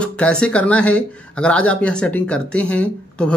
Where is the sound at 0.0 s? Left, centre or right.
Centre.